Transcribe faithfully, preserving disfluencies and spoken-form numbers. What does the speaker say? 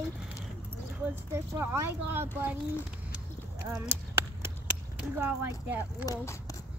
Was different. I got a bunny. Um, we got like that little.